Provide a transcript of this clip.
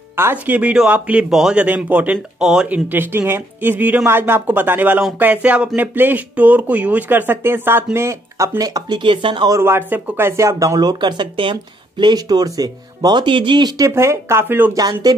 आज की वीडियो आपके लिए बहुत ज़्यादा इंपॉर्टेंट और इंटरेस्टिंग है। इस वीडियो में आज मैं आपको बताने वाला हूं कैसे आप अपने प्ले स्टोर को यूज कर सकते हैं, साथ में अपने एप्लीकेशन और व्हाट्सएप को कैसे आप डाउनलोड कर सकते हैं प्ले स्टोर से। बहुत ईजी स्टेप है, काफ़ी लोग जानते।